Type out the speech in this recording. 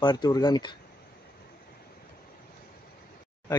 Parte orgánica.